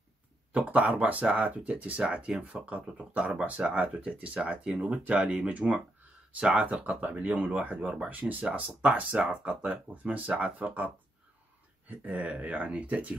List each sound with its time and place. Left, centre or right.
0.5 s speech: right
9.6 s speech: right
11.9 s speech: right